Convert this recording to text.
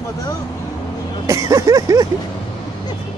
Mateo.